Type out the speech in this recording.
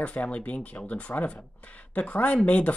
family being killed in front of him. The crime made the